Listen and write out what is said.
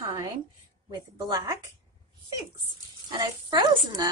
Time with black figs. And I've frozen them.